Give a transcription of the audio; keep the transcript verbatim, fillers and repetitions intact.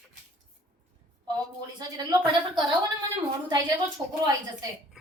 હવે બોલીશ જ. લો, ફટાફટ કરાવો ને, મને મોડું થાય છે, તો છોકરો આવી જશે.